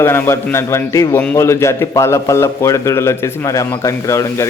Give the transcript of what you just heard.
కనబడుతున్నటువంటి ఒంగోలు జాతి పాలపల్ల కోడెదూడలు వచ్చేసి మరి అమ్మకానికి రావడం జరిగింది.